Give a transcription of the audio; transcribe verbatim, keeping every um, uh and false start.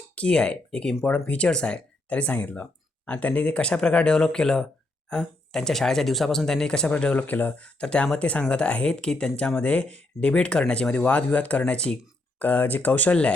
की आहे, एक इम्पॉर्टंट फीचर्स आहे, त्यांनी सांगितलं. आणि त्यांनी ते कशाप्रकारे डेव्हलप केलं, हां, त्यांच्या शाळेच्या दिवसापासून त्यांनी कशाप्रकारे डेव्हलप केलं, तर त्यामध्ये ते सांगत आहेत की त्यांच्यामध्ये डिबेट करण्याची, म्हणजे वादविवाद करण्याची क जे कौशल्य आहे.